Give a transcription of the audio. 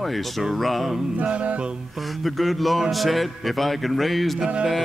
Around. The good Lord said, if I can raise the dead.